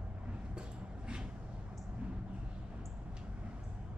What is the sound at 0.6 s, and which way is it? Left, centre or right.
Dog, right.